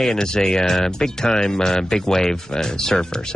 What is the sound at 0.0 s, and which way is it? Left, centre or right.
Speech, centre.